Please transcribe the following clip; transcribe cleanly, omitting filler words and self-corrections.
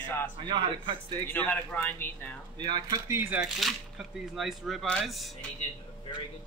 I know how to cut steaks. You know how to grind meat now. Yeah, I cut these actually. Cut these nice ribeyes. And he did a very good